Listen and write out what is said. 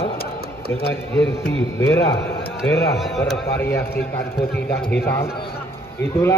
Dengan jersey merah, merah bervariasikan putih dan hitam. Itulah.